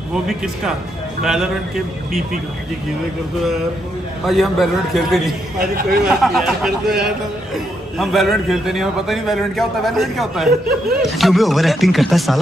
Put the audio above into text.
वो भी किसका? वैलोरेंट के बीपी का। जी गिव कर दो यार। भाई हम वैलोरेंट खेलते नहीं। अरे कोई बात नहीं यार, कर दो यार। हम वैलोरेंट खेलते नहीं, हमें पता नहीं वैलोरेंट क्या होता है। वैलोरेंट क्या होता है? क्यों मैं ओवर एक्टिंग करता है साला।